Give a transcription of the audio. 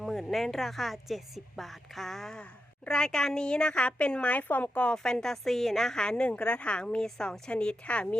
หมื่นในราคา 70 บาทค่ะ รายการนี้นะคะเป็นไม้ฟอร์มกอแฟนตาซีนะคะ1กระถางมี 2 ชนิดค่ะมี